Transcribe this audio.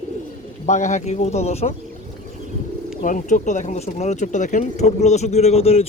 বাঘা খাকি কবুতর দর্শক। এবং চোখটা দেখেন দর্শক, নরের চোখটা দেখেন, ঠোঁটগুলো দর্শক দুইটা কবুতরের।